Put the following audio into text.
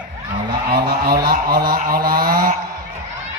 เอาละเอาละเอาละเอาละเอาละ